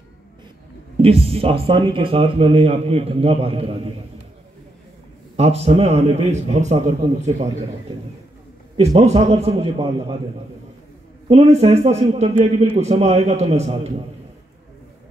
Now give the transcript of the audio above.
जिस आसानी के साथ मैंने आपको एक गंगा पार करा दी, आप समय आने पे इस भवसागर को मुझसे पार कराते हैं, इस भवसागर से मुझे पार लगा देना। उन्होंने सहजता से उत्तर दिया कि बिल्कुल समय आएगा तो मैं साथ हूं।